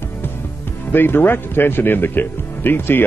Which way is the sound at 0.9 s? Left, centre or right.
Left.